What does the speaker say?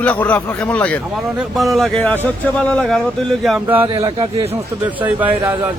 কররা, আপনার কেমন লাগে? আমার অনেক ভালো লাগে। আর সবচেয়ে ভালো লাগার কথা হইলো কি, আমরা এলাকার যে সমস্ত ব্যবসায়ী ভাইরা।